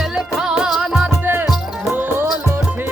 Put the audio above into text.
জেলখানাতে ঢোল ওঠে।